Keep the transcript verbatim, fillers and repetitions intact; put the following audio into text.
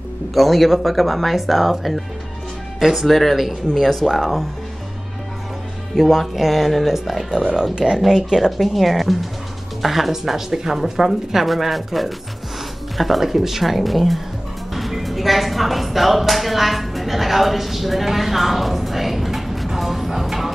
Only give a fuck about myself, and it's literally me as well. You walk in and it's like a little get naked up in here. I had to snatch the camera from the cameraman because I felt like he was trying me. You guys caught me so fucking last minute. Like I was just chilling in my house. Like, oh, oh, oh.